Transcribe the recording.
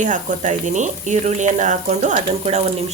ಹಾಕೋತಾ ಇದ್ದೀನಿ. ಈರುಳ್ಳಿಯನ್ನು ಹಾಕ್ಕೊಂಡು ಅದನ್ನು ಕೂಡ ಒಂದು ನಿಮಿಷ.